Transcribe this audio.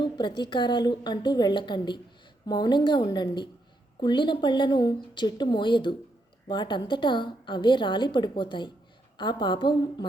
ప్రతీకారాలు అంటూ వెళ్ళకండి. మౌనంగా ఉండండి. కుళ్ళిన పళ్లను చెట్టు మోయదు. వాటంతటా అవే రాలి పడిపోతాయి. ఆ పాపం.